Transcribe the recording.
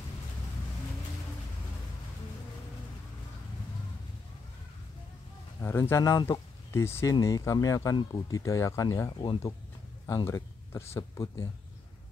Nah, rencana untuk di sini kami akan budidayakan ya untuk anggrek tersebut ya.